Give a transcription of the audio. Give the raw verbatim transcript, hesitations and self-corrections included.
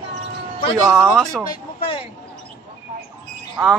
Uy, angas oh. Mo pa eh. Ang